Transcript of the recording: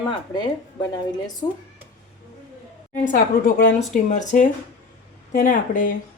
એમાં આપણે બનાવી લેશું. ફ્રેન્ડ્સ, આપણું ઢોકળાનું સ્ટીમર છે, તેને આપણે